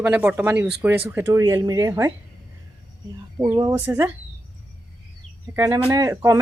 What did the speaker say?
মানে বৰ্তমান ইউজ কৰি আছোঁ, সেইটো ৰিয়েলমিৰে হয়। পৰুৱাও আছে যে, সেইকাৰণে মানে কমেণ্ট।